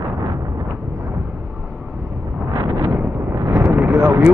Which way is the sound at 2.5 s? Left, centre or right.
Right.